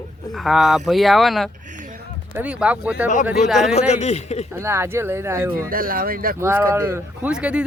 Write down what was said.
હા ભાઈ આવે ને, કદી બાપ ગોતરમાં કદી લાવે નહીં અને આજે લઈને આવ્યો. મારો ખુશ કરી.